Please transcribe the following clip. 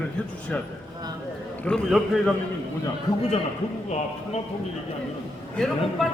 해주셔야 돼. 그러면 옆에 회장님이 누구냐? 극우잖아. 극우가 평화통일 얘기하면. 여러분.